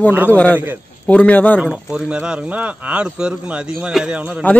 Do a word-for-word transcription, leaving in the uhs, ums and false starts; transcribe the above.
லாபன்றது வராது. பொறுமையாக தான் இருக்கணும். பொறுமையாக தான் இருக்கணும். ஆடு பெருக்கணும், அதிகமாக நிறைய ஆகணும். அதே.